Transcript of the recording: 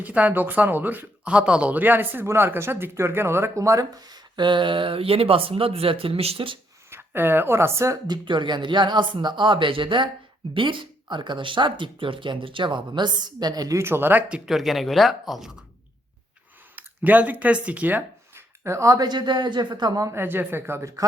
İki tane 90 olur. Hatalı olur. Yani siz bunu arkadaşlar dikdörtgen olarak umarım yeni basımda düzeltilmiştir. Orası dikdörtgendir. Yani aslında ABC'de bir arkadaşlar dikdörtgendir. Cevabımız ben 53 olarak dikdörtgene göre aldık. Geldik test 2'ye. ABCD ECF tamam, ECFK bir.